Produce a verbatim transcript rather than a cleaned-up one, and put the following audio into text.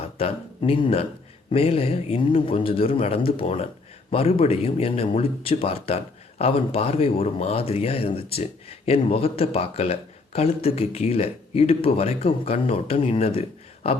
பார்த்தான், நின்னான். மேலே இன்னும் கொஞ்ச தூரம் நடந்து போனான். மறுபடியும் என்னை முழிச்சு பார்த்தான். அவன் பார்வை ஒரு மாதிரியா இருந்துச்சு. என் முகத்தை பார்க்கல. கழுத்துக்கு கீழே இடுப்பு வரைக்கும் கண்ணோட்டம் நின்னது.